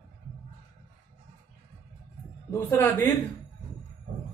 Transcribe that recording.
दूसरा दीर्घ।